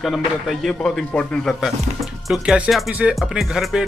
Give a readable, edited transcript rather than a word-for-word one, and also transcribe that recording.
का नंबर रहता है, ये बहुत इंपॉर्टेंट रहता है। तो कैसे आप इसे अपने घर पे